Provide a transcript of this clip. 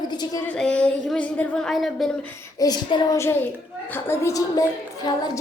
Video çekiyoruz. İkimizin telefonu aynı, benim eski telefon şey patladığı için ben krallar.